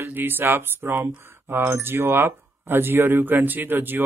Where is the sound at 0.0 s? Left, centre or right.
Right.